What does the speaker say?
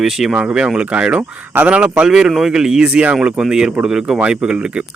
விஷயமாகவே அவங்களுக்கு ஆகிடும். அதனால் பல்வேறு நோய்கள் ஈஸியாக அவங்களுக்கு வந்து ஏற்படுவதற்கு வாய்ப்புகள் இருக்குது.